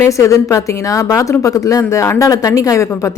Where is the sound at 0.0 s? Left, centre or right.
Left.